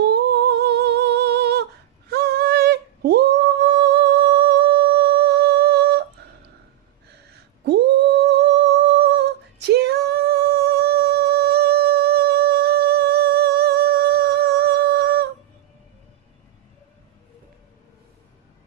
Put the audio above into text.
爱我国家。